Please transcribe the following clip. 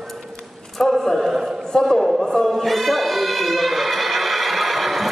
関西佐藤正夫厩舎入厩予定。